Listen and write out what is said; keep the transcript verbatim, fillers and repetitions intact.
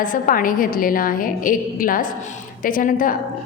असं पाणी घेतलेलं आहे, एक ग्लास. त्याच्यानंतर.